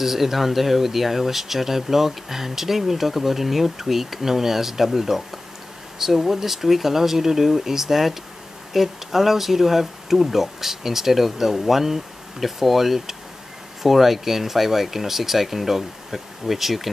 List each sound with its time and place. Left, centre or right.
0.0 s speech: centre